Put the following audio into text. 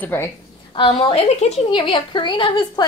Break. Well, in the kitchen here we have Karina who's playing.